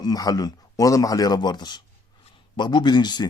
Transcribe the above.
Mahallun. Ona da mahalli i'rab vardır. Bak bu birincisi.